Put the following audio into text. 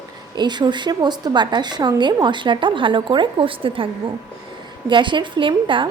এই সর্ষে পোস্ত বাটার সঙ্গে মশলাটা ভালো করে কষতে থাকবো। গ্যাসের ফ্লেমটা